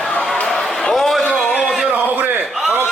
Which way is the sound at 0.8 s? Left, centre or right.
Centre.